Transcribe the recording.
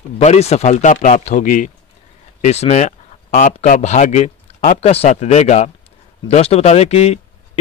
बड़ी सफलता प्राप्त होगी। इसमें आपका भाग्य आपका साथ देगा। दोस्तों बता दें कि।